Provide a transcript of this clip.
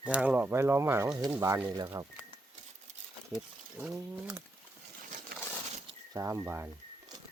ย่างเลาะไปเลาะมา มาเห็นบานอีกแล้วครับ เห็ด โอ้ย สามบาน